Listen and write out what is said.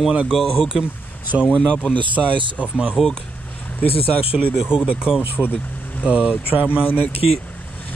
Want to go hook him, so I went up on the size of my hook. This is actually the hook that comes for the Troutmagnet kit.